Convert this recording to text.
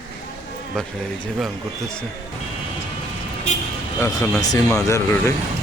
বাসায় এই যে ব্যায়াম করতেছে। এখন আছি মাজার রোডে।